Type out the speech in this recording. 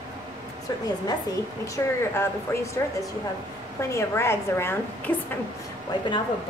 Certainly is messy. Make sure before you start this you have plenty of rags around because I'm wiping off a